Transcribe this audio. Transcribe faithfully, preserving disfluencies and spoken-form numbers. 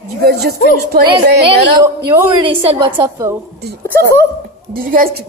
You guys just finished playing Man, Bayonetta? Manny, you, you already said what's up, though. Did, what's up, uh, did you guys?